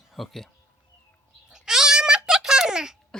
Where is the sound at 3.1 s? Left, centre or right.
Centre.